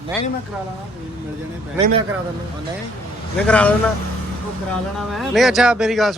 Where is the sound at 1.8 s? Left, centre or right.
Centre.